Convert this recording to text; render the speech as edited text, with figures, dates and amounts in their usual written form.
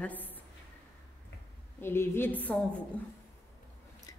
Il est vide sans vous.